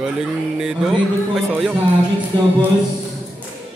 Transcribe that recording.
Galing nito. Ready po Ay, sayang. sa mixed doubles.